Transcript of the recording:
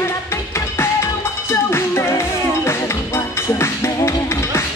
I think you better watch your man. Better watch your man.